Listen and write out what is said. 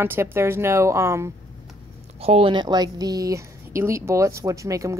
Tip, there's no hole in it like the Elite bullets, which make them